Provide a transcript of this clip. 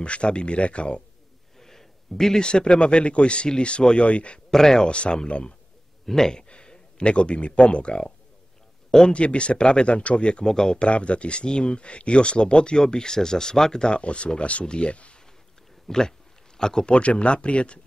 Šta bi mi rekao? Bi li se prema velikoj sili svojoj preo sa mnom? Ne, nego bi mi pomogao. Ondje bi se pravedan čovjek mogao pravdati s njim i oslobodio bih se za svagda od svoga sudije. Gle, ako pođem naprijed,